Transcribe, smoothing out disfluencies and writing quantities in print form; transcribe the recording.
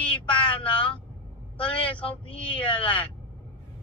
ป้าเนาะ ก็เรียกเขาพี่อะแหละ